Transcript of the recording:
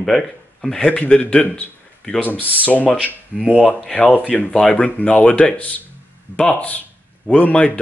Back, I'm happy that it didn't, because I'm so much more healthy and vibrant nowadays. But will my